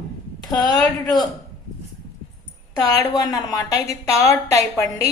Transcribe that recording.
Third one అనమాట. ఇది third type అండి.